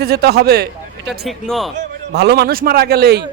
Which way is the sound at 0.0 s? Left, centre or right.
Right.